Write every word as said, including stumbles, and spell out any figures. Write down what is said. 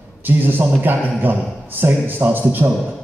Jesus on the Gatling gun, Satan starts to choke.